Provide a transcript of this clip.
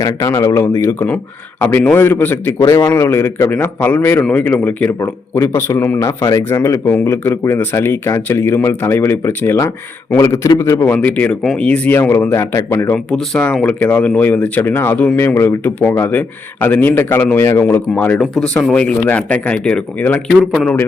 கரெக்டான அளவில் வந்து இருக்கணும். அப்படி நோய் எதிர்ப்பு சக்தி குறைவான அளவில் இருக்குது அப்படின்னா பல்வேறு நோய்கள் உங்களுக்கு ஏற்படும். குறிப்பாக சொல்லணும்னா ஃபார் எக்ஸாம்பிள் இப்போ உங்களுக்கு இருக்கக்கூடிய அந்த சளி, காய்ச்சல், இருமல், தலைவலி பிரச்சனையெல்லாம் உங்களுக்கு திரும்ப திரும்ப வந்துகிட்டே இருக்கும். ஈஸியாக உங்களை வந்து அட்டாக் பண்ணிடும். புதுசாக உங்களுக்கு ஏதாவது நோய் வந்துச்சு அப்படின்னா அதுவுமே உங்களை விட்டு போகாது. அது நீண்ட கால நோயாக உங்களுக்கு மாறிடும். புதுசாக நோய்கள் வந்து அட்டாக் ஆகிட்டே இருக்கும். இதெல்லாம் க்யூர் பண்ணணும் அப்படின்னா.